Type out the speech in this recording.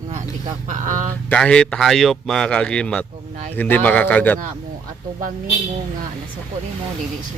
Nga di ka paak. Kahit hayop, mga kagimat, Kung naay hindi makakagat. tao nga mo atubang nimo nga nasuko nimo, dili.